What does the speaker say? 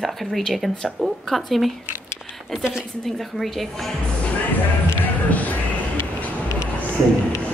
That I could rejig and stuff. Oh, can't see me. There's definitely some things I can rejig.